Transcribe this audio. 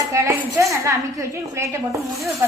கிளறி விட்டு நல்லா அமுக்கி வச்சு பிளேட்டை போட்டு மூடி ஒரு